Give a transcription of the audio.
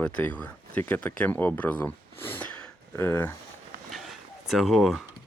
Його тільки таким образом. Цього.